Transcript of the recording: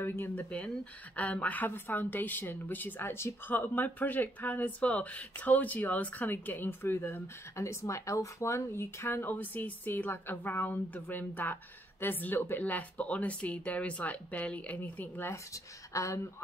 Going in the bin. I have a foundation which is actually part of my project pan as well. Told you I was kind of getting through them, and it's my e.l.f. one. You can obviously see like around the rim that there's a little bit left, but honestly there is like barely anything left.